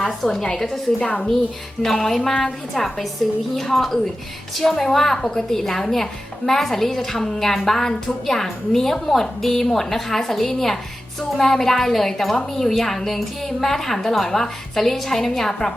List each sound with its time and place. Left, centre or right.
0.1 s a woman's voice: centre
0.9 s a woman's voice: left
1.8 s a woman's voice: centre